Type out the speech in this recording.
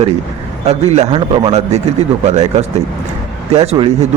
तरी अगदी लहान प्रमाणात देखील ती धोकादायक असते. त्याचवेळी हे.